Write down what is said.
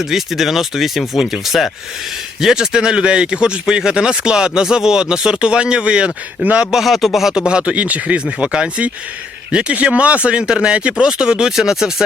298 фунтів. Все. Є частина людей, які хочуть поїхати на склад, на завод, на сортування вин, на багато-багато-багато інших різних вакансій, яких є маса в інтернеті, просто ведуться на це все.